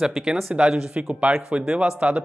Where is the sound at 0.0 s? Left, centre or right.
Centre.